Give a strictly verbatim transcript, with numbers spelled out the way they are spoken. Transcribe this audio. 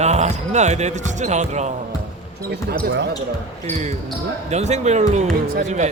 야, 장난 아니다. 애들 진짜 잘하더라. 저기 다들 뭐야? 잘하더라. 그 연생별로 요즘에.